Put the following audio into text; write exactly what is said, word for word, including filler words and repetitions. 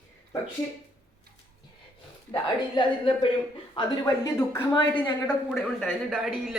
പക്ഷേ ഡാഡി ഇല്ലാതിരുന്നപ്പോഴും അതൊരു വലിയ ദുഃഖമായിട്ട് ഞങ്ങളുടെ കൂടെ ഉണ്ടായിരുന്നു. ഡാഡി ഇല്ല.